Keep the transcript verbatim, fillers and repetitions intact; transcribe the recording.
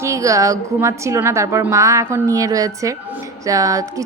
কি ঘুমাচ্ছিল না, তারপর মা এখন নিয়ে রয়েছে।